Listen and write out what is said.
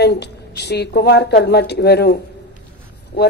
ಶ್ರೀ ಕುಮಾರ್ ಕಲ್ಮಠ್ ಇವರು.